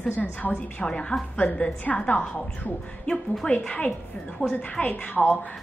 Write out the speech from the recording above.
色真的超级漂亮，它粉的恰到好处，又不会太紫或是太桃。